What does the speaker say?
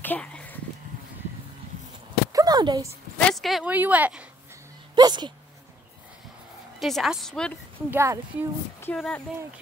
Cat. Come on, Daisy. Biscuit, where you at? Biscuit. Daisy, I swear to God, if you kill that damn cat.